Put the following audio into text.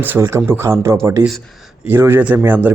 Welcome to Khan Properties. ఈరోజు అయితే మీ అందరి